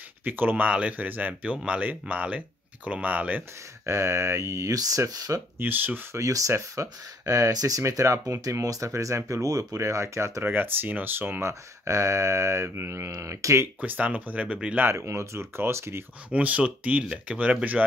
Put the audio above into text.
Il piccolo Male, per esempio, Male, piccolo Male, Youssef, se si metterà appunto in mostra per esempio lui, oppure qualche altro ragazzino, insomma, che quest'anno potrebbe brillare, uno Zurkowski, dico, un Sottil che potrebbe giocare.